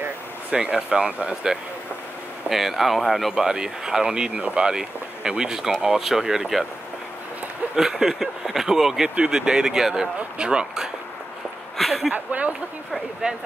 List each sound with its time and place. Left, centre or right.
0.5 s speech: centre
3.4 s speech: centre
7.7 s speech: centre
11.7 s a sound: centre
12.1 s speech: right
13.2 s speech: centre